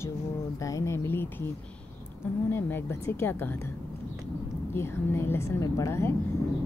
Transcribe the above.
जो वो डायने मिली थी, उन्होंने मैकबेथ से क्या कहा था, ये हमने लेसन में पढ़ा है।